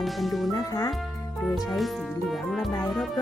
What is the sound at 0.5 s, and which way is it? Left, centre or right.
Music, left.